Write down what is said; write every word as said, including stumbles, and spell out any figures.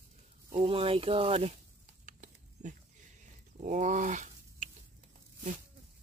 Oh my god. Này. Wow. Này.